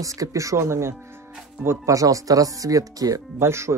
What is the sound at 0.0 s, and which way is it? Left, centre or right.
Speech, right.